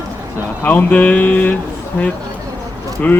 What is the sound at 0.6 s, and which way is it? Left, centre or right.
Speech, left.